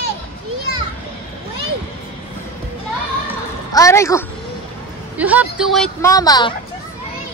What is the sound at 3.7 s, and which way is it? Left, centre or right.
Speech, centre.